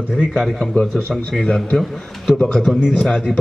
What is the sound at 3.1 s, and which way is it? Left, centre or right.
Speech, left.